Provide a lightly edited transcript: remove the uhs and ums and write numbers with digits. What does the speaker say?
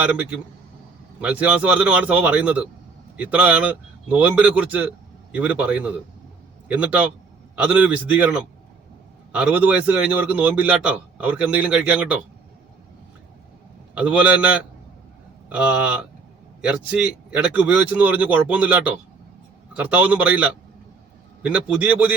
ആരംഭിക്കും. മത്സ്യമാംസ വർജനമാണ് സഭ പറയുന്നത്. ഇത്രയാണ് നോയമ്പിനെ കുറിച്ച് ഇവർ പറയുന്നത്. എന്നിട്ടോ അതിനൊരു വിശദീകരണം. 60 വയസ്സ് കഴിഞ്ഞവർക്ക് നോയമ്പില്ലാട്ടോ, അവർക്ക് എന്തെങ്കിലും കഴിക്കാൻ കേട്ടോ. അതുപോലെ തന്നെ ഇറച്ചി ഇടയ്ക്ക് ഉപയോഗിച്ചെന്ന് പറഞ്ഞ് കുഴപ്പമൊന്നുമില്ലാട്ടോ, കർത്താവൊന്നും പറയില്ല. പിന്നെ പുതിയ പുതിയ